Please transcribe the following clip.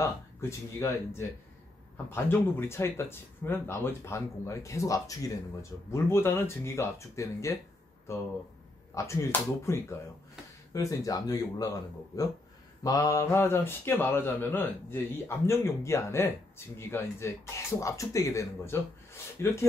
그 증기가 이제 한 반 정도 물이 차 있다 싶으면 나머지 반 공간이 계속 압축이 되는 거죠. 물보다는 증기가 압축되는 게 더 압축률이 더 높으니까요. 그래서 이제 압력이 올라가는 거고요. 쉽게 말하자면은 이제 이 압력 용기 안에 증기가 이제 계속 압축되게 되는 거죠. 이렇게.